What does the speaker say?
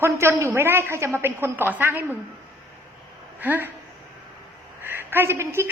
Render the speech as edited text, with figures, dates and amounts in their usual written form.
คนจนอยู่ไม่ได้ใครจะมาเป็นคนก่อสร้างให้มึง ฮะ ใครจะเป็นขี้